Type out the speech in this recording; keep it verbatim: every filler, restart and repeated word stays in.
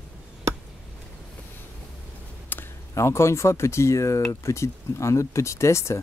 Alors encore une fois, petit, euh, petit, un autre petit test.